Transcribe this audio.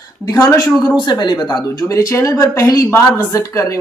दिखाना शुरू करूं उससे पहले बता दूं, जो मेरे चैनल पर पहली बार विजिट कर रहे हैं।